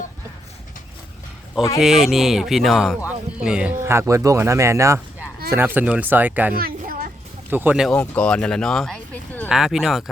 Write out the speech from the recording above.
โอเค นี่พี่น้อง นี่ฮักเบิดวงอะเนาะแม่เนาะ สนับสนุนซอยกัน ทุกคนในองค์กรนั่นแหละเนาะ ไปซื้อ พี่น้อง